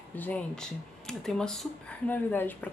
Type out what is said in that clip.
Gente, eu tenho uma super novidade pra